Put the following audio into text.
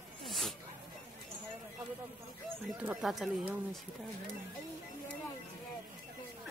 Ai, tu ta chali yong na sita.